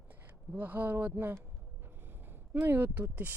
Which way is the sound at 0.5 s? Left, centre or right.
Right.